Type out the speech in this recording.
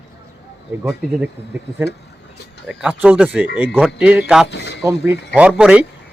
এই ঘরটি যে দেখতেছেন কাজ চলতেছে, এই ঘরটির কাজ কমপ্লিট হওয়ার পরেই।